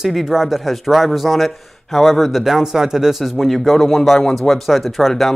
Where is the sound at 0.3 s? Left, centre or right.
Centre.